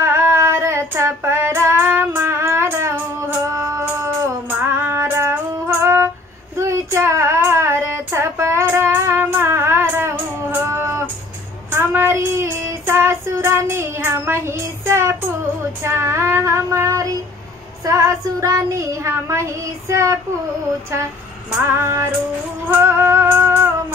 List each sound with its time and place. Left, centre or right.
0.0 s female singing: right
4.5 s music: right
6.6 s child singing: right
21.6 s female singing: right
22.8 s music: right